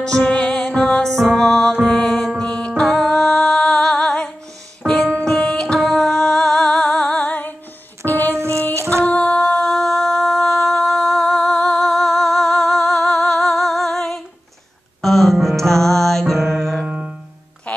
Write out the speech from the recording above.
Watching us all in the eye, in the eye, in the eye of the tiger. Okay.